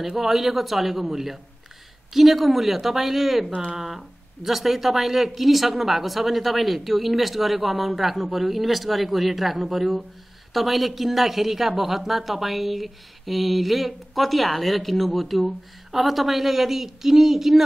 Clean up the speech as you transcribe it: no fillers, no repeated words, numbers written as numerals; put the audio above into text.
भनेको अहिलेको चलेको मूल्य, किनेको मूल्य। तपाईँले जस्तै तपाईँले किनिसक्नु भएको छ भने तपाईँले त्यो इन्भेस्ट गरेको अमाउन्ट राख्नु पर्यो, इन्भेस्ट गरेको रेट राख्नु पर्यो। तपाईँले किन्दाखेरिका बखतमा तपाईँले कति हालेर किन्नुभयो त्यो। अब तपाईँले यदि किन्न।